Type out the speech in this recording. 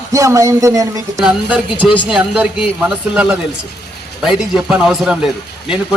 సాధ్యమైంది నేను మీకు అందరికీ చేసిన అందరికీ మనసులల్లో తెలుసు, బయటికి చెప్పని అవసరం లేదు. నేను.